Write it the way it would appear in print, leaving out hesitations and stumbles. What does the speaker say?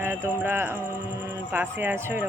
তোমরা পাশে আছো।